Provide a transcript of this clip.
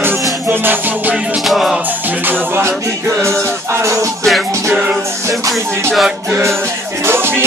No matter where you are, me love all the girls. I love them girls, them pretty black girls. European.